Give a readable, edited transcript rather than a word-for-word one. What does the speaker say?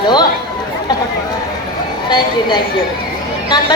Thank you, thank you. ನಾನು.